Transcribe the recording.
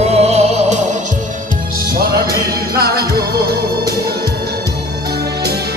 사람 있나요?